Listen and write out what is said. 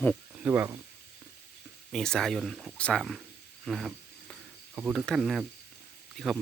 6หรือเปล่า เมษายน 63 นะครับ ขอบคุณทุกท่านนะครับ ที่เข้ามา